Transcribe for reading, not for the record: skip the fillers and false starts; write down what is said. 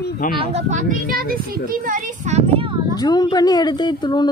அங்க பாத்தீங்கன்னா அது சிட்டி மாதிரி செமையா. ஜூம் பண்ணி எடுத்து துளுண்டு.